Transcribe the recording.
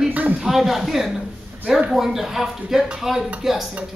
We bring Ty back in, they're going to have to get Ty to guess the.